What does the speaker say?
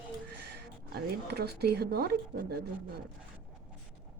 А він просто ігнорить мене, не знаю.